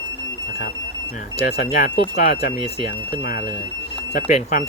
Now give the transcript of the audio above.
นะครับเจอสัญญาณปุ๊บก็จะมีเสียงขึ้นมาเลย จะเปลี่ยนความ